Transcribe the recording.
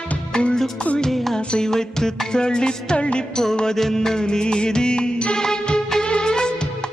உள்ளுக்குள்ளே ஆசை வைத்து தள்ளி தள்ளி போவதென்ன நீதி?